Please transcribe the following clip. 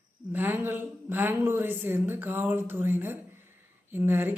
பெங்களூரை சேர்ந்த காவல்துறையினர் இந்த அறிக்கை.